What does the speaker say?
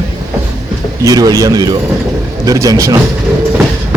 ഈ ഒരു വഴിയാണ് വരിക. ഇതൊരു ജംഗ്ഷനാണ്.